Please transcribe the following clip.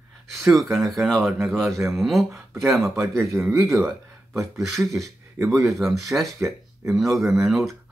Ссылка на канал Одноглазая Муму прямо под этим видео. Подпишитесь, и будет вам счастье и много минут.